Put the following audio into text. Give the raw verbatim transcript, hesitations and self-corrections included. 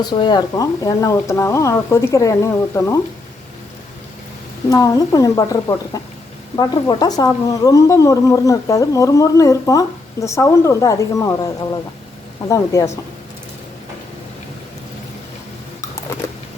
சுவையாக இருக்கும். எண்ணெய் ஊற்றினாலும் கொதிக்கிற எண்ணெயை ஊற்றணும். நான் வந்து கொஞ்சம் பட்டர் போட்டிருக்கேன். பட்டர் போட்டால் சாப்பிடணும், ரொம்ப மொறு மொறுன்னு இருக்காது. மொறு மொறுன்னு இருக்கும், இந்த சவுண்டு வந்து அதிகமாக வராது, அவ்வளோதான். அதான் வித்தியாசம்.